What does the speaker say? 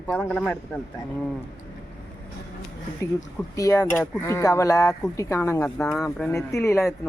புதன்கிழமை எடுத்துட்டு வந்துட்டேன். குட்டி குட்டியாக அந்த குட்டி கவலை, குட்டி காணங்கத்தான், அப்புறம் நெத்திலிலாம் எடுத்துன்னு.